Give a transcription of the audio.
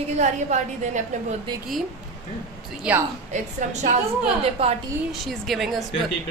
लेके जा रही है पार्टी देने अपने बर्थडे की। Yeah, it's Ramsha's birthday party. She's giving us.